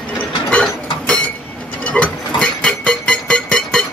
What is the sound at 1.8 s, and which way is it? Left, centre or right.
Music, centre.